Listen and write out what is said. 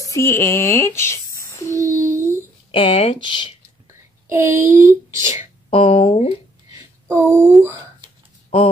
C H. C H. H. O. O.